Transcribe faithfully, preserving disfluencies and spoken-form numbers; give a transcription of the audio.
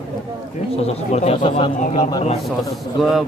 Sosok seperti apa, Bang? Mungkin Sosok gue.